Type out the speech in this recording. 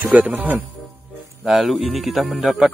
Juga teman-teman. Lalu ini kita mendapat